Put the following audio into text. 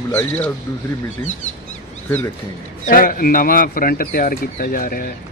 बुलाई है और दूसरी मीटिंग फिर रखेंगे। सर, नवा फ्रंट तैयार किया जा रहा है।